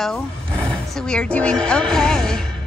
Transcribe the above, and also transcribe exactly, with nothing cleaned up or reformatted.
So we are doing okay.